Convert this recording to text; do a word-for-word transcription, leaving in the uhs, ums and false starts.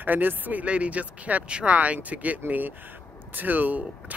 And this sweet lady just kept trying to get me to